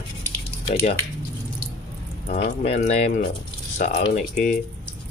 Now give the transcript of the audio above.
Ok chưa? Đó, mấy anh em nữa, sợ này kia.